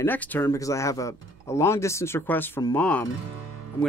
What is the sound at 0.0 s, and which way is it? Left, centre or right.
Speech, centre.